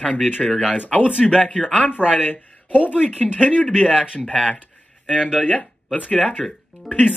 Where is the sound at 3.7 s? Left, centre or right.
Centre.